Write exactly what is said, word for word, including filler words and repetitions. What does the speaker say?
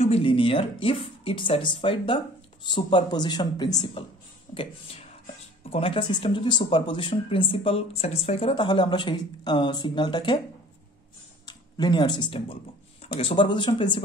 To be linear if it satisfied the superposition principle. Okay, কোন একটা system যদি superposition principal satisfy করে, তাহলে আমরা সেই সিগন্যালটাকে লিনিয়ার সিস্টেম বলবো। ওকে, সুপারপজিশন প্রিন্সিপাল।